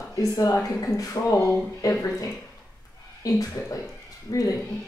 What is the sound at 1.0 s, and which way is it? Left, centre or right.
Speech, left.